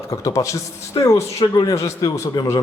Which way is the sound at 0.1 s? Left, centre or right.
Left.